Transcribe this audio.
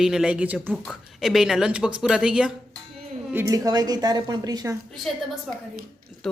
બેને લાગી છે ભૂખ. એ બેના લંચ બોક્સ પૂરા થઈ ગયા? ઈડલી ખવાઈ ગઈ તારે પણ, પ્રિશા? પ્રિશા તો બસમાં કરી. તો.